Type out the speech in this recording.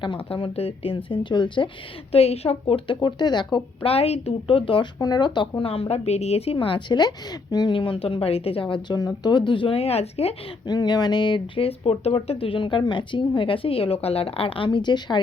মাথার মধ্যে টেনশন চলছে। তো এইসব করতে করতে দেখো প্রায় 2টো 10-15 তখন আমরা বেরিয়েছি মা ছেলে নিমন্ত্রণ বাড়িতে যাওয়ার জন্য। তো দুজনেই আজকে মানে ড্রেস পরতে পরতে দুজনকার ম্যাচিং হয়ে গেছে ইয়েলো কালার। আর আমি যে শাড়ি।